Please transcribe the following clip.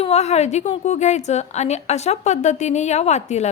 किंवा हळदी कुंकू घ्यायचं आणि अशा पद्धतीने या वातीला.